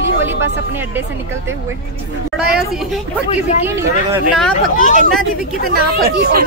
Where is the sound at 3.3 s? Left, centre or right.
Left.